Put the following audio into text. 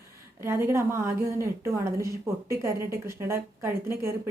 രാധികയുടെ അമ്മ ആകെ ഒന്ന് ഞെട്ടുവാണ്. അതിനുശേഷം പൊട്ടിക്കരഞ്ഞിട്ട് കൃഷ്ണയുടെ കഴുത്തിന് കയറി.